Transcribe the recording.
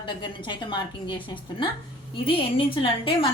దగ్గర నుంచి అయితే మార్కింగ్ చేసేస్తున్నా. ఇది ఎన్ని ఇంచులు అంటే మన